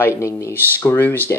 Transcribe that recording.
Tightening these screws down.